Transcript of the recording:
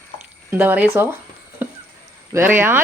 എന്താ പറയുക സോ, വേറെ.